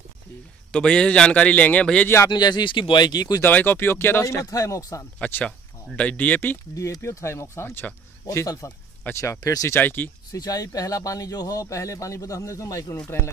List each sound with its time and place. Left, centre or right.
0.7 s a man's voice: centre
2.2 s speech: left
3.4 s speech: left
5.2 s speech: centre
6.7 s speech: left
9.8 s speech: left
10.3 s speech: left